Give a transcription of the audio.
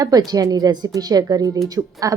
ભજીયાની recipe share કરી રહી છું. આ.